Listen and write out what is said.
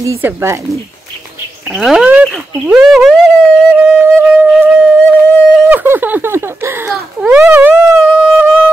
Hindi sa van. Ah! Woohoo! Woohoo!